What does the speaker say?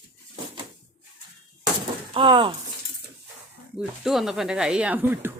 ആ വിട്ടു വന്നപ്പോൾ എന്റെ കൈ ഞാൻ വിട്ടു.